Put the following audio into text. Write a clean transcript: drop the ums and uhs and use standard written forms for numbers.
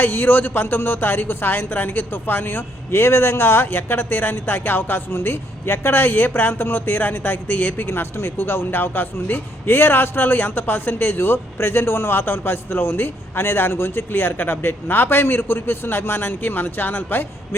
ఈ రోజు 19వ తారీఖు సాయంత్రానికి తుఫాను ఏ విధంగా ఎక్కడ తీరాన్ని తాకే అవకాశం ఉంది, ఎక్కడ ఏ ప్రాంతంలో తీరాన్ని తాకితే ఏపీకి నష్టం ఎక్కువగా ఉండే అవకాశం ఉంది, ఏ ఏ రాష్ట్రాల్లో ఎంత పర్సంటేజ్ ప్రజెంట్ ఉన్న వాతావరణ పరిస్థితిలో ఉంది అనే దాని గురించి clear cut update. నాపై మీరు కురిపిస్తున్న అభిమానానికి మన ఛానల్పై.